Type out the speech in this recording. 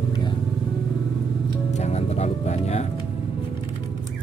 Ya. Jangan terlalu banyak.